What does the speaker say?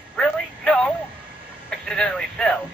Really? No. Accidentally fell.